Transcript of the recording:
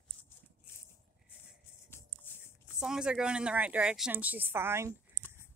As long as they're going in the right direction, she's fine.